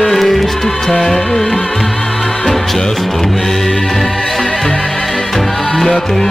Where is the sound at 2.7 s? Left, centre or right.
Centre.